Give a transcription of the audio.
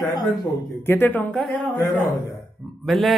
Stipend ପାଉଛେ। କେତେ ଟଙ୍କା? 13,000। ବେଲେ।